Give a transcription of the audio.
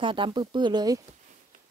ค่ะ ดำปื้อๆ เลย